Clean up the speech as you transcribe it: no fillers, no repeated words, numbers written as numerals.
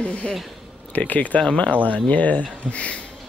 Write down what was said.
In here. Get kicked out of Matalan, yeah.